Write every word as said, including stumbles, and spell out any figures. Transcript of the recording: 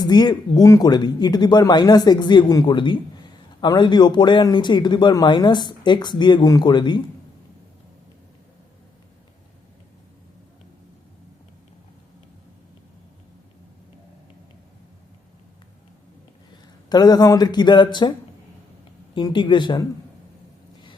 দিয়ে গুণ করে দিই, e to the power minus x দিয়ে গুণ করে দিই, আমরা যদি ওপরে আর নিচে e to the power minus x দিয়ে গুণ করে দিই, তাহলে দেখো আমাদের কী দাঁড়াচ্ছে, ইন্টিগ্রেশন।